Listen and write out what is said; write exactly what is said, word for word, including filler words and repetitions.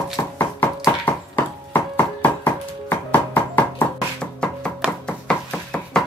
(no speech)